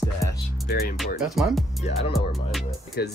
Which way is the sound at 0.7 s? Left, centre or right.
Left.